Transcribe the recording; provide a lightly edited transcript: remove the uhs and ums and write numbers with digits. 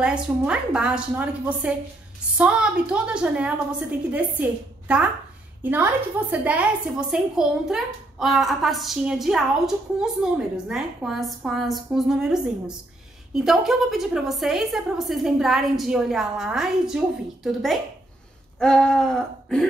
Classroom lá embaixo, na hora que você sobe toda a janela, você tem que descer, tá? E na hora que você desce, você encontra a pastinha de áudio com os números, né? Com os numerozinhos. Então, o que eu vou pedir pra vocês é pra vocês lembrarem de olhar lá e de ouvir, tudo bem?